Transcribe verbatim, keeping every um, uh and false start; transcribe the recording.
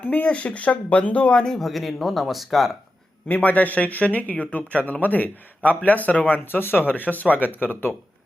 आत्मीय शिक्षक बंधू आणि भगिनींनो, नमस्कार. मी माझ्या शैक्षणिक यूट्यूब चॅनलमध्ये आपल्या सर्वांचं सहर्ष स्वागत करतो.